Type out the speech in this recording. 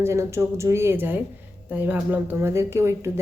যেন চোখ জুড়িয়ে যায়। তাই ভাবলাম তোমাদেরকেও একটু।